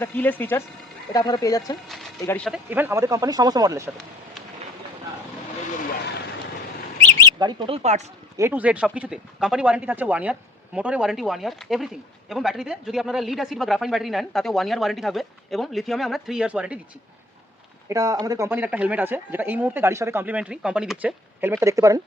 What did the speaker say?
Keyless features, এটা আপনারা পেয়ে যাচ্ছেন এই গাড়ির সাথে, ইভেন আমাদের কোম্পানির সমস্ত মডেলের সাথে। গাড়ির total parts A to Z সব কিছুতে কোম্পানি ওয়ারেন্টি থাকছে 1 ইয়ার, মোটরে warranty 1 year, everything. এবং ব্যাটারিতে যদি আপনারা লিড অ্যাসিড বা গ্রাফাইন ব্যাটারি নেন, তাতে 1 ইয়ার ওয়ারেন্টি থাকবে এবং লিথিয়ামে আমরা 3 ইয়ার্স ওয়ারেন্টি দিচ্ছি। এটা আমাদের কোম্পানির একটা হেলমেট আছে, যেটা এই মুহূর্তে গাড়ির সাথে কমপ্লিমেন্টারি কোম্পানি দিচ্ছে। হেলমেটটা দেখতে পারেন।